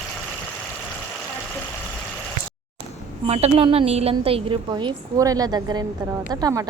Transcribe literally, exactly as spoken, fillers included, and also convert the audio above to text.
మటన్లో ఉన్న నీళ్ళంతా ఎగిరిపోయి కూర ఇలా దగ్గరైన తర్వాత టమాటా.